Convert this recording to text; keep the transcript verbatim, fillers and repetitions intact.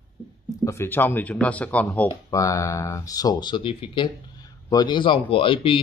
Ở phía trong thì chúng ta sẽ còn hộp và sổ certificate. Với những dòng của a pê.